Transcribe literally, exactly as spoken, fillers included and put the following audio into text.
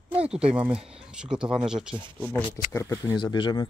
No i tutaj mamy przygotowane rzeczy. Tu może te skarpety nie zabierzemy.